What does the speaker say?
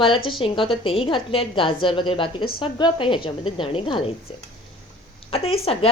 वालाच्या शेंगा होत्या तेही घातले आहेत, गाजर वगैरे बाकीचं सगळं काही ह्याच्यामध्ये दाणे घालायचे. आता हे सगळ्या.